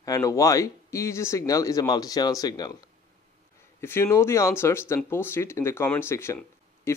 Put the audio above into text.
And why EEG signal is a multichannel signal? If you know the answers, then post it in the comment section. If